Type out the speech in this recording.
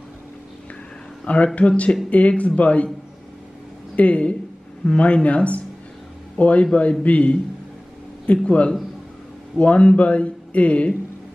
আর একটা হচ্ছে x by A minus y by b equal one by a.